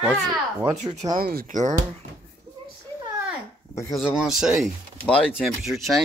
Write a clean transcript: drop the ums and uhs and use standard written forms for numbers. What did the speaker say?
Watch your toes, girl. Keep your shoes on. Because I want to see. Body temperature change.